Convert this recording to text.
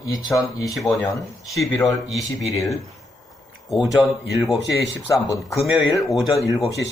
2025년 11월 21일 오전 7시 13분, 금요일 오전 7시.